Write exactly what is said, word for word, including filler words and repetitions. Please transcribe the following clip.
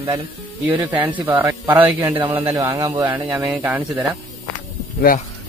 എന്തായാലും ഈ ഒരു ഫാൻസി പറ പറവയ്ക്ക് വേണ്ടി നമ്മൾ എന്തായാലും വാങ്ങാൻ പോവുകയാണ്. ഞാൻ വേഗം കാണിച്ചു തരാം. ഇതാ.